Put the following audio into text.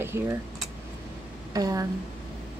Here.